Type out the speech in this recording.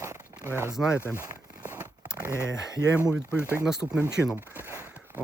Знаєте, я йому відповів так наступним чином.